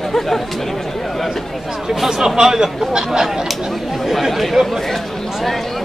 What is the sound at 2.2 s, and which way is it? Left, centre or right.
Speech, right.